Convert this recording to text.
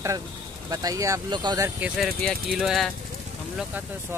बताइए आप लोग का उधर कैसे रुपया किलो है? हम लोग का तो 100।